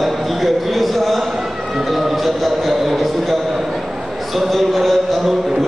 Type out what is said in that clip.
37 saat yang telah dicatatkan oleh pasukan Sentul pada tahun.